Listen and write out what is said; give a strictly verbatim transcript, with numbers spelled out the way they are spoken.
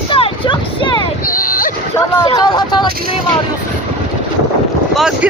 Çok şey. Talha, Talha, Talha yüreğim ağrıyor. Bak bir.